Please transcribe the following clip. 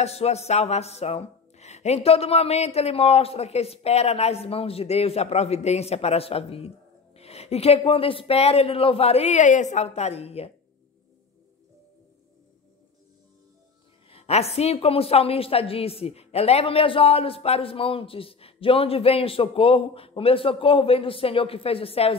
A sua salvação. Em todo momento ele mostra que espera nas mãos de Deus a providência para a sua vida. E que quando espera, ele louvaria e exaltaria. Assim como o salmista disse: elevo meus olhos para os montes, de onde vem o socorro? O meu socorro vem do Senhor que fez os céus.